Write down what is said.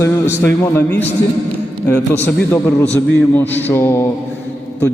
стоїмо на місці, то самі добре розуміємо, що.